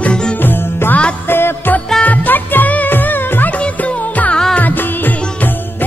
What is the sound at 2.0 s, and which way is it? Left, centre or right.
Music, left.